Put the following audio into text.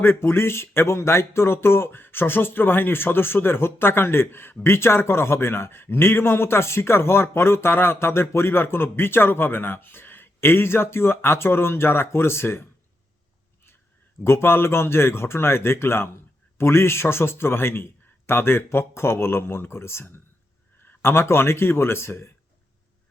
Police এবং দায়িত্বরত সশস্ত্র বাহিনীর সদস্যদের হত্যাকাণ্ডের বিচার করা হবে না। নির্মমতার শিকার হওয়ার পরেও তারা, তাদের পরিবার কোনো বিচারও পাবে না। এই জাতীয় আচরণ যারা করেছে, গোপালগঞ্জের ঘটনায় দেখলাম পুলিশ সশস্ত্র বাহিনী তাদের পক্ষ অবলম্বন করেছেন। আমাকে অনেকেই বলেছে।